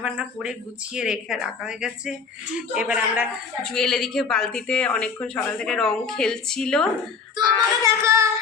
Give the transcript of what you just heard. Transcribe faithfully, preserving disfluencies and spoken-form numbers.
বান্না করে গুছিয়ে রেখে রাখা হয়ে গেছে। এবার আমরা জুয়েল এদিকে বালতিতে অনেকক্ষণ সকাল থেকে রং খেলছিল।